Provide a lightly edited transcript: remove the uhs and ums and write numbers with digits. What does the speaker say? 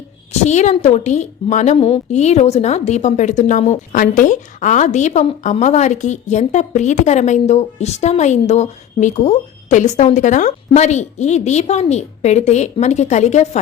క్షీరంతోటి మనము ఈ రోజున దీపం పెడుతున్నాము. అంటే ఆ దీపం అమ్మవారికి ఎంత ప్రీతికరమైందో, ఇష్టమైందో మీకు తెలుస్తోంది కదా. మరి ఈ దీపాన్ని పెడితే మనకి కలిగే